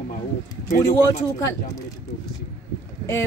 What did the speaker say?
Buli wootuuka.